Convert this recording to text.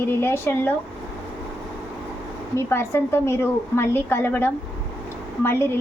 రిలేషన్లో మీ పర్సన్తో మీరు మళ్ళీ కలవడం, మళ్ళీ.